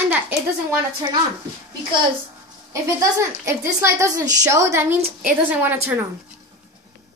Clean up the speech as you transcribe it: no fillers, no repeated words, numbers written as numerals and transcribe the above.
That it doesn't want to turn on, because if this light doesn't show, that means it doesn't want to turn on.